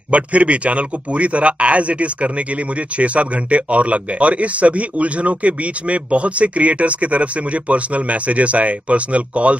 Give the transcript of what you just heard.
But फिर भी channel को पूरी तरह as it is करने के लिए मुझे 6-7 घंटे और लग गए। और इस सभी उलझनों के बीच में बहुत से क्रिएटर्स की तरफ से मुझे पर्सनल मैसेजेस आए, पर्सनल कॉल्स।